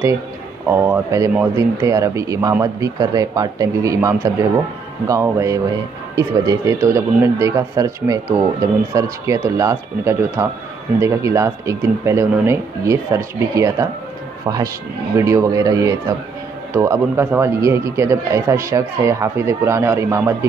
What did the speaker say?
थे और पहले मुअज़्ज़िन थे और अभी इमामत भी कर रहे हैं पार्ट टाइम, क्योंकि इमाम साहब जो है वो गाँव गए हुए हैं इस वजह से। तो जब उन्होंने देखा सर्च में, तो जब उन्होंने सर्च किया तो लास्ट उनका जो था, उन्होंने देखा कि लास्ट एक दिन पहले उन्होंने ये सर्च भी किया था, फ़हश वीडियो वगैरह ये सब। तो अब उनका सवाल ये है कि क्या जब ऐसा शख्स है, हाफिज़ कुरान है और इमामत भी।